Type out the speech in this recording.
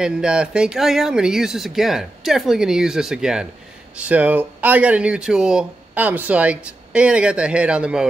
And think, oh yeah, I'm going to use this again. Definitely going to use this again. So I got a new tool. I'm psyched. And I got the head on the motor.